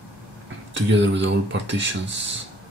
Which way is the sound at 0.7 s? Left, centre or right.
Right.